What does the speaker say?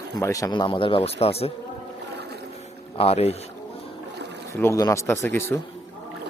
বাড়ির সামনে নামাজের ব্যবস্থা আছে। আর এই লোকজন আসতে আছে কিছু।